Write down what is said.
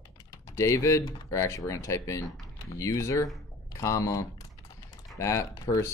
David, or actually we're going to type in user, comma, that